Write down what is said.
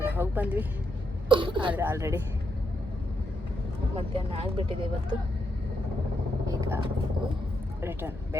ಹೋಗಿ ಬಂದ್ವಿ, ಆದರೆ ಆಲ್ರೆಡಿ ಮಧ್ಯಾಹ್ನ ಆಗಿಬಿಟ್ಟಿದೆ ಇವತ್ತು. ಈಗ ರಿಟರ್ನ್.